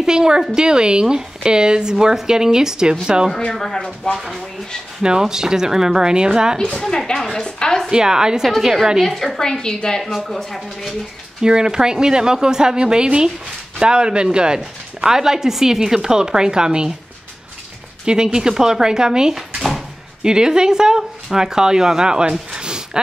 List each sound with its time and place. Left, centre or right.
0.0 s a woman's voice: centre
3.6 s a woman's voice: centre
5.0 s speech: centre
7.2 s a woman's voice: centre
7.4 s a woman's voice: left
7.9 s speech: centre
9.0 s a woman's voice: centre
10.1 s speech: centre
11.4 s speech: centre
18.0 s speech: centre
22.5 s a sound: right